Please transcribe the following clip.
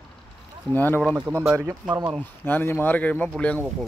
ഞാനിവിടെ നിൽക്കുന്നുണ്ടായിരിക്കും. മാറും മാറും. ഞാനിനി മാറി കഴിയുമ്പോൾ പുള്ളി അങ്ങ് പൊക്കോളും.